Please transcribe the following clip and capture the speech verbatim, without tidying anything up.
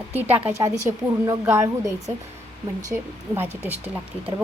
ती टाकायच्या आधीच हे पूर्ण गाळ होऊ द्यायचं, म्हणजे भाजी टेस्टी लागते. तर.